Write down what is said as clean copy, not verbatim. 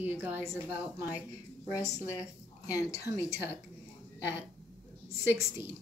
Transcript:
You guys about my breast lift and tummy tuck at 60.